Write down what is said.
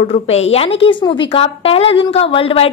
रुपए, यानी कि इस मूवी का पहले दिन का वर्ल्ड वाइड।